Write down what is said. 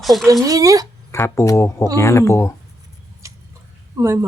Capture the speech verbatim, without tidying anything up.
หกอย่างนี้เนี่ย ครับปู่หกเนี้ยแหละปู่ ไม่